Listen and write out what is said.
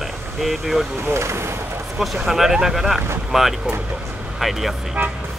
レールよりも少し離れながら回り込むと入りやすい。